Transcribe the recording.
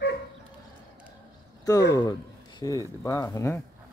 Todo cheio de barro, né?